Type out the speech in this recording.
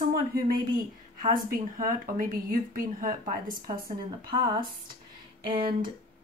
Someone who maybe has been hurt, or maybe you've been hurt by this person in the past, and